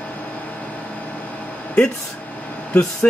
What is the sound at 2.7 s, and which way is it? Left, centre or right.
Speech, left.